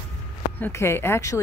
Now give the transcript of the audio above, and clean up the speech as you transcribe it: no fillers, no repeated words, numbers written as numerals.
Okay, actually,